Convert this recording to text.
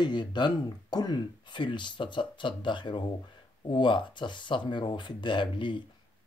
أيضا كل فلس تدخره وتستثمره في الذهب.